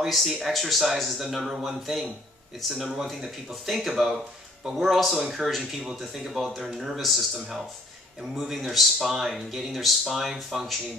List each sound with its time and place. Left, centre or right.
0.0 s speech: centre
8.5 s speech: centre